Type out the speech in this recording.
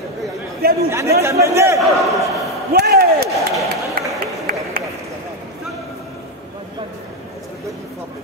Ouais.